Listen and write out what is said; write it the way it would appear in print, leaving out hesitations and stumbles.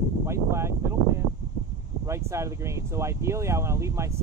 White flag, middle pin, right side of the green. So ideally, I want to leave myself